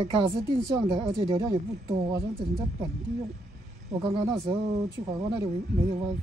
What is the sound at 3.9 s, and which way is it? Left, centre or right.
Speech, right.